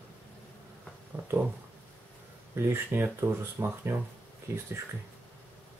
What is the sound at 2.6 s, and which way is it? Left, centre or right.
Speech, right.